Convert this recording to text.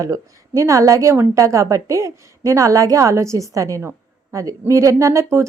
నేను అలాగే ఉంటా కాబట్టి నేను అలాగే ఆలోచిస్తాను నేను. అది మీరు ఎన్నన్నా.